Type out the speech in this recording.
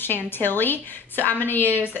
Chantilly. So I'm gonna use